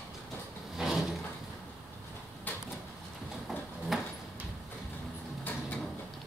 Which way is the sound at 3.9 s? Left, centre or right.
Centre.